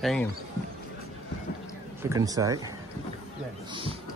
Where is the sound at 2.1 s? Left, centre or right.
Centre.